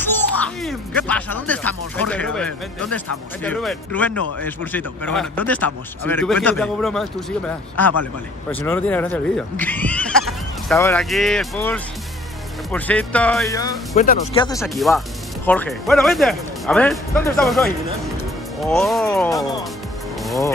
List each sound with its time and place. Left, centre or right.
0.6 s speech: centre
13.9 s speech: left
14.4 s speech: centre
14.7 s speech: centre